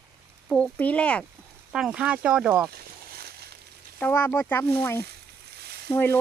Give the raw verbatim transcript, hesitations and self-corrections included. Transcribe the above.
ปลูกปีแรกตั้งท่าจอดอก แต่ว่าบ่จับหน่วย หน่วย